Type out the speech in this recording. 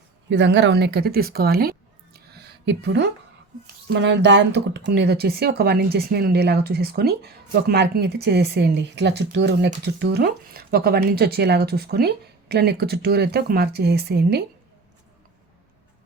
ఈ విధంగా round neck అయితే తీసుకోవాలి. ఇప్పుడు మనం దారంతో కుట్టుకునేది వచ్చేసి ఒక 1 ఇంచెస్ మీద ఉండేలాగా చూసేసుకొని ఒక మార్కింగ్ అయితే చేసేయండి. ఇట్లా చుట్టూరు నెక్ చుట్టూరు ఒక 1 ఇంచ్ వచ్చేలాగా చూసుకొని ఇట్లా నెక్ చుట్టూరు అయితే ఒక మార్క్ చేసేయండి.